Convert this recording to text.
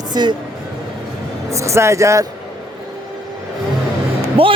Çıxsa əgər.